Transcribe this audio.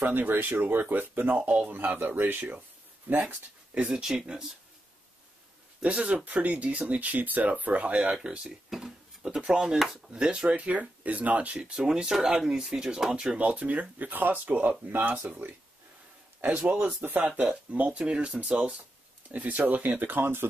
Friendly ratio to work with, but not all of them have that ratio. Next is the cheapness. This is a pretty decently cheap setup for high accuracy. But the problem is this right here is not cheap. So when you start adding these features onto your multimeter, your costs go up massively. As well as the fact that multimeters themselves, if you start looking at the cons for